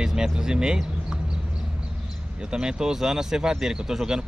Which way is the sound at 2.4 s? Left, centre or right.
Right.